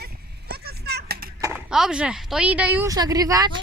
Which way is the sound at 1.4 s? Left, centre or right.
Centre.